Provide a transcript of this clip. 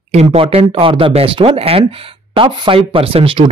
important or the best one, and top 5% student.